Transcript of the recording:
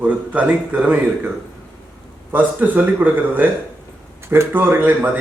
ஒரு தனி திறமை இருக்கிறது. ஃபஸ்ட்டு சொல்லிக் கொடுக்கறது பெற்றோர்களை மதி.